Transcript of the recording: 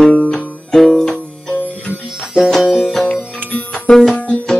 (no speech)